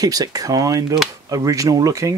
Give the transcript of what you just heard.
Keeps it kind of original looking.